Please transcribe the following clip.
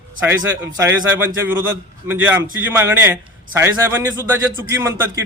साळे साहेबांच्या विरोधात म्हणजे आमची जी मागणी आहे, साळे साहेबांनी सुद्धा जे चुकी म्हणतात की.